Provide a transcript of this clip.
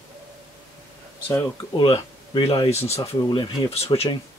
So all the relays and stuff are all in here for switching.